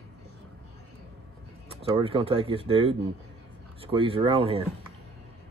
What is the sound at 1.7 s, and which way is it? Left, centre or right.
Speech, centre.